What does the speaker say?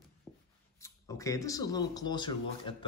Okay, this is a little closer look at